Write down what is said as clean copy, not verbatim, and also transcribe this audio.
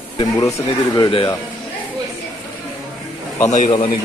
Burası nedir böyle ya? Panayır alanı.